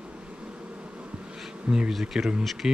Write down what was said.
Nie widzę kierowniczki.